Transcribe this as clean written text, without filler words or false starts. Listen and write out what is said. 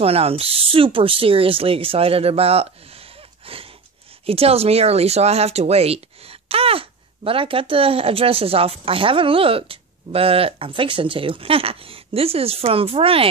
One I'm super seriously excited about. He tells me early, so I have to wait. But I cut the addresses off. I haven't looked, but I'm fixing to. This is from Frank.